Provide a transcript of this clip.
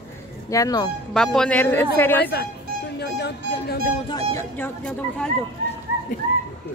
Ya no. Va a poner en serio. Yo no tengo saldo.